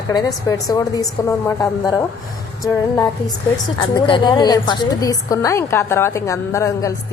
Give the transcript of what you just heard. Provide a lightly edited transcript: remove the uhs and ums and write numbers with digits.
అక్కడైతే స్పెట్స్ కూడా తీసుకున్నాం అనమాట అందరూ. చూడండి, నాకు ఈ స్పెట్స్ అందుకని నేను ఫస్ట్ తీసుకున్నా, ఇంకా ఆ తర్వాత ఇంక అందరం కలిసి.